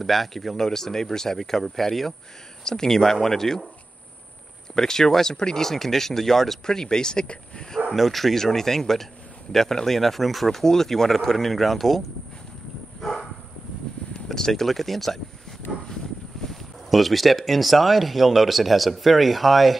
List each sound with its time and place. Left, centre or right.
0.0 s speech: centre
4.7 s speech: centre
7.9 s speech: centre
13.0 s dog: centre
14.3 s speech: centre
15.7 s a sound: centre
16.4 s speech: centre